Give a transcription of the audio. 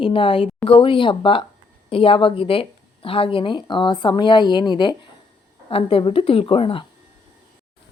ಇನ್ನು ಗೌರಿ ಹಬ್ಬ ಯಾವಾಗಿದೆ, ಹಾಗೆಯೇ ಸಮಯ ಏನಿದೆ ಅಂತೇಳ್ಬಿಟ್ಟು ತಿಳ್ಕೊಳ್ಳೋಣ.